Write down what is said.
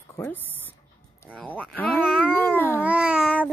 Of course, I'm Mima.